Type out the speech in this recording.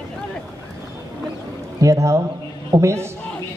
या धाव उमेश.